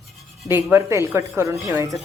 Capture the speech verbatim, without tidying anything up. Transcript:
ढीगभर तेलकट करून ठेवायचं.